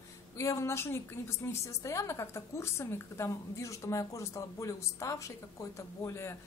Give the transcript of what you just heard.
Я его наношу не постоянно, как-то курсами, когда вижу, что моя кожа стала более уставшей какой-то, более.